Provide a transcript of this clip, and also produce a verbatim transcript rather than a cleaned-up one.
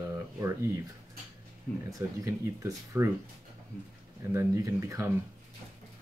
Or Eve, and said, you can eat this fruit, and then you can become.